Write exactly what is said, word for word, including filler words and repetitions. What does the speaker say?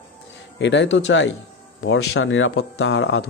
এটাই তো চাই, ভরসা, নিরাপত্তা আর আধুনিক।